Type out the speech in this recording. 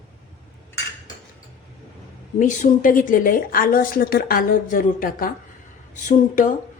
मी सुंठ घेतलेलं आहे. आलं असलं तर आलं जरूर टाका. सुंठ.